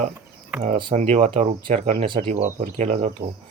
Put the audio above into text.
संधिवातावर उपचार करण्यासाठी वापर केला जातो.